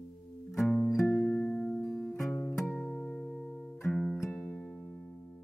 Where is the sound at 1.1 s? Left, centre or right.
Left; by 4.1 s centre.